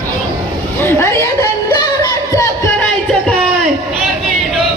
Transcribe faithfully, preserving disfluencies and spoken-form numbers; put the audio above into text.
अरे या धनगरांचं करायचं काय?